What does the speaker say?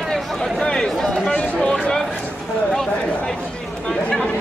Okay, very important. Health and safety.